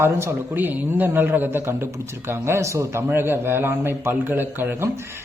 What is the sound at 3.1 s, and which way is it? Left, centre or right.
Speech, right.